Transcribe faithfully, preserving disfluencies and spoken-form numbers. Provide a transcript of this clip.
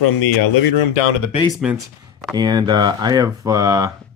From the uh, living room down to the basement, and uh, I have uh,